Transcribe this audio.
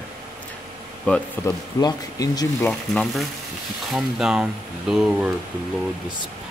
But for the block, engine block number, if you come down lower below this